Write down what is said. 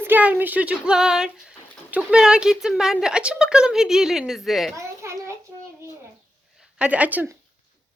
Gelmiş çocuklar. Çok merak ettim ben de. Açın bakalım hediyelerinizi. Bana kendim açmayı bilmiyorum. Hadi açın.